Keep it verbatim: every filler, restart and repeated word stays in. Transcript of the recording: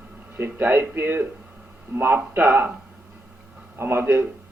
সেই টাইপের মাপটা আমাদের।